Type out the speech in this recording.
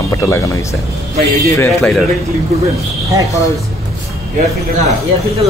বাম্পারটা লাগানো হয়েছে। French slider. Clean করবেন? হ্যাঁ, করা হয়েছে। Air filter? না, এয়ার ফিল্টার।